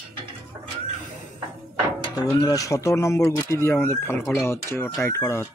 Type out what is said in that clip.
তো বন্ধুরা 17 নম্বর গুটি দিয়ে আমাদের ফাল খোলা হচ্ছে ও টাইট করা হচ্ছে।